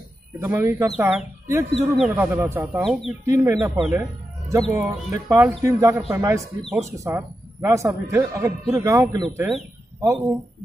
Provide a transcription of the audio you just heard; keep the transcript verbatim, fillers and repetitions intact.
दबंगई करता है। एक चीज़ जरूर मैं बता देना चाहता हूँ कि तीन महीना पहले जब लेखपाल टीम जाकर पैमाइश की फोर्स के साथ, राज साहब भी थे, अगर पूरे गांव के लोग थे और वो।